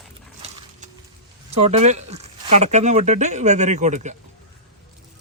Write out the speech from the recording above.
ചോട്ടിൽ കടക്കന്ന് വിട്ടിട്ട് വെതറി കൊടുക്കുക.